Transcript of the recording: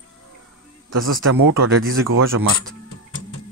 Das ist der Motor, der diese Geräusche macht.